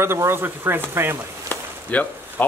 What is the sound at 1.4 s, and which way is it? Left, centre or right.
Chop, left.